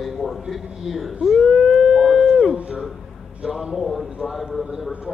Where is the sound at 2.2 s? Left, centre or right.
Centre.